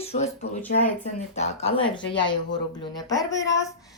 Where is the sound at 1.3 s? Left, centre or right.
Left.